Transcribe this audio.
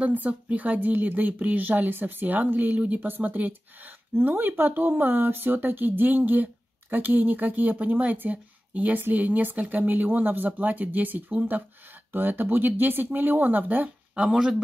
Лондонцев приходили, да и приезжали со всей Англии люди посмотреть. Ну и потом все-таки деньги какие-никакие, понимаете, если несколько миллионов заплатит 10 фунтов, то это будет 10 миллионов, да? А может